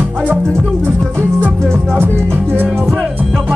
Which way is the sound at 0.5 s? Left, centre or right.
Right.